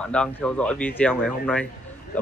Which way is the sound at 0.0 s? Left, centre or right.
Centre.